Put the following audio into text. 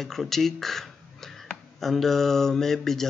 MikroTik, and maybe.